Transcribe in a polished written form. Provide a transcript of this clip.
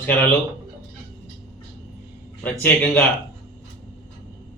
నమస్కారాలు. ప్రత్యేకంగా.